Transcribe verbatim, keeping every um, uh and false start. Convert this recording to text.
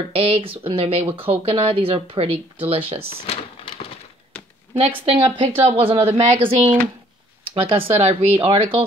Eggs, and they're made with coconut. These are pretty delicious. Next thing I picked up was another magazine. Like I said, I read articles.